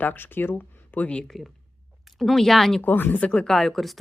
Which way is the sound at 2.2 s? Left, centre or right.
Centre.